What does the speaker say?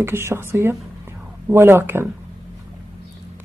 الشخصية، ولكن.